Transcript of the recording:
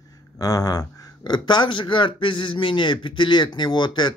Ага. Также, говорит, без изменений, пятилетний вот.